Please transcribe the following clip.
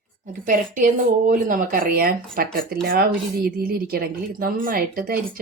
നമുക്ക് പുരട്ടിയെന്ന് പോലും നമുക്കറിയാൻ പറ്റത്തില്ല. ആ ഒരു രീതിയിൽ ഇരിക്കണമെങ്കിൽ നന്നായിട്ട്.